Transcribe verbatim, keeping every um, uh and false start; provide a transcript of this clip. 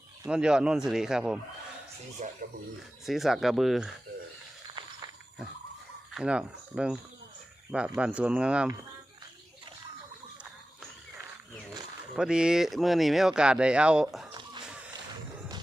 นนยอดนนสิริครับผม ศีรษะกระบือ ศีรษะกระบือ พี่น้องเบิ่ง บ้านบ้านสวนงามๆ พอดีมื้อนี้มีโอกาสได้เอา